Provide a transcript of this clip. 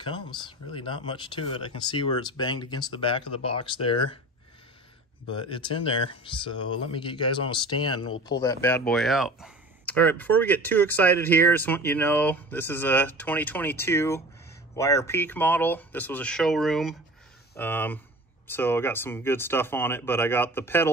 Comes. Really not much to it. I can see where it's banged against the back of the box there, but it's in there. So let me get you guys on a stand and we'll pull that bad boy out. All right, before we get too excited here, I just want you to know this is a 2022 WirePeak model. This was a showroom, so I got some good stuff on it, but I got the pedal.